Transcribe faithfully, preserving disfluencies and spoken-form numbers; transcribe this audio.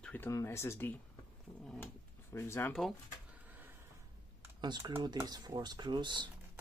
With an S S D, for example. Unscrew these four screws.